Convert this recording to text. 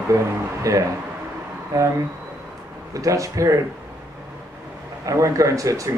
Burning here. The Dutch period, I won't go into it too